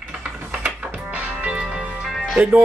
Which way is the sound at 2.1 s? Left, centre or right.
Centre.